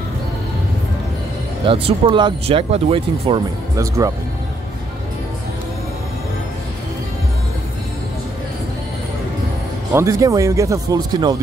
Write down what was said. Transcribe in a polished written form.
That super luck jackpot waiting for me. Let's grab it. On this game, when you get a full screen of